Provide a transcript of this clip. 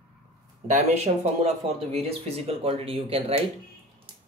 Dimension formula for the various physical quantity you can write.